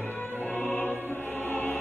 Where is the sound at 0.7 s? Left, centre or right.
Left.